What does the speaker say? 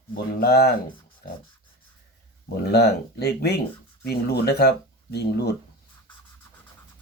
บนล่างครับ บนล่างเลขวิ่งวิ่งลูดนะครับ วิ่งลูด